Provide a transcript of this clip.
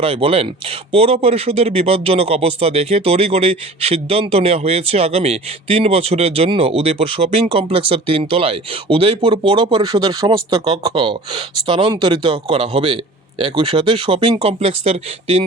রায় বলেন, পৌর পরিষদের বিপজ্জনক অবস্থা দেখে তড়িঘড়ি সিদ্ধান্ত নেওয়া হয়েছে আগামী 3 বছরের জন্য উদয়পুর শপিং কমপ্লেক্সের 3 তলায় উদয়পুর পৌর পরিষদের সমস্ত কক্ষ স্থানান্তরিত করা হবে। একই সাথে শপিং কমপ্লেক্সের 3